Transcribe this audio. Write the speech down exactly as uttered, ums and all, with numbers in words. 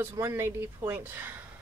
It's one ninety point.